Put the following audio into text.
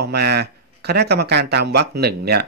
มาคณะกรรมการตามวรรคหนึ่งเนี่ย